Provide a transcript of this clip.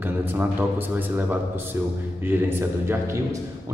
Clicando adicionar token, você vai ser levado para o seu gerenciador de arquivos.